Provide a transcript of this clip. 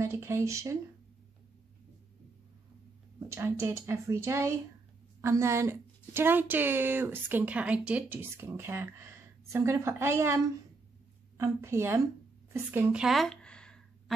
Medication, which I did every day. And then, did I do skincare? I did do skincare. So I'm going to put AM and PM for skincare. I